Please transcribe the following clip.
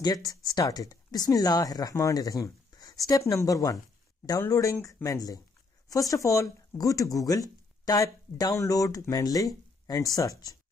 Get started. Bismillahirrahmanirrahim. Step number 1. Downloading Mendeley. First of all, go to Google, type download Mendeley and search.